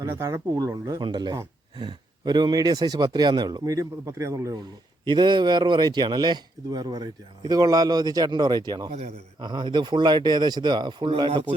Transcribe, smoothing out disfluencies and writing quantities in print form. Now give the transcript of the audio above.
നല്ല തഴപ്പ് കൂടുതലുണ്ട്. ഉണ്ടല്ലേ? ഒരു മീഡിയം സൈസ് പത്രിയാന്നേ ഉള്ളൂ. മീഡിയം പത്രിയാന്നുള്ളേ ഉള്ളൂ. ഇത് വേറൊരു വെറൈറ്റി ആണല്ലേ? ഇത് വേറെ വെറൈറ്റിയാണ്. ഇത് കൊള്ളാലോ. ഇത് ചേട്ടന്റെ വെറൈറ്റി ആണോ? അതെ. ആഹാ, ഇത് ഫുള്ളായിട്ട് ഏകദേശം ഇത് ഫുള്ളായിട്ട്.